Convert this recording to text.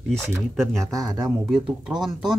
Di sini ternyata ada mobil truk tronton.